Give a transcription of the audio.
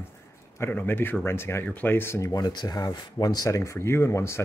I don't know, maybe if you're renting out your place and you wanted to have one setting for you and one setting